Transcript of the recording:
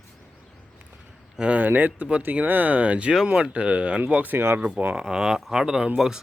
நேற்று பார்த்தீங்கன்னா JioMart unboxing order unbox.